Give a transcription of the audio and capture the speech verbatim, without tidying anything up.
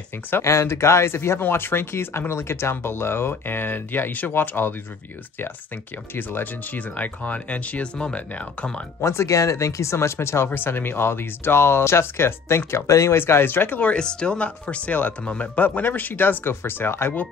I think so. And guys, if you haven't watched Frankie's, I'm gonna link it down below. And yeah, you should watch all these reviews. Yes, thank you. She's a legend, she's an icon, and she is the moment now. Come on. Once again, thank you so much, Mattel, for sending me all these dolls. Chef's kiss. Thank you. But anyways, guys, Draculaura is still not for sale at the moment, but whenever she does go for sale, I will